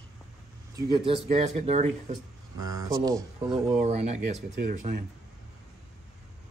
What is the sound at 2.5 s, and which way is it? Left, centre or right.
Speech, centre.